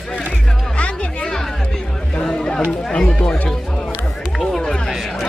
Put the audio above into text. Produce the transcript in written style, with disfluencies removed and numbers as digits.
I'm going to. Polaroid man.